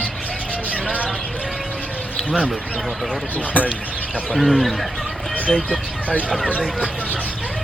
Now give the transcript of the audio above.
പൊറോട്ട സൂപ്പറായിരിക്കും, ചപ്പാത്തി. ദഹിക്കും, കഴിക്കും, ദഹിക്കും.